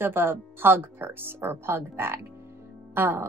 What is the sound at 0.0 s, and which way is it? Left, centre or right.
A woman's voice, right.